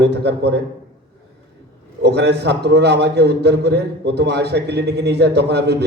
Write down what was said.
থাকার পরে ওখানে ছাত্ররা আমাকে উদ্ধার করে প্রথম আয়শা ক্লিনিকে নিয়ে যায়। তখন আমি।